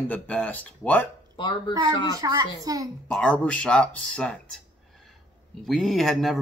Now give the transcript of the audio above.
The best what? Barbershop scent. Barbershop scent. We had never